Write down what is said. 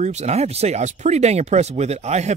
And I have to say, I was pretty dang impressed with it. I have